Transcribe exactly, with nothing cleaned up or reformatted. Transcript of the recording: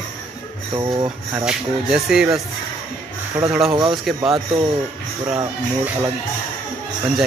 तो रात को जैसे ही बस थोड़ा थोड़ा होगा, उसके बाद तो पूरा मूड अलग बन जाएगा।